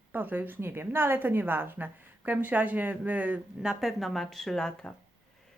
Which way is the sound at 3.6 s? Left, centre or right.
Centre.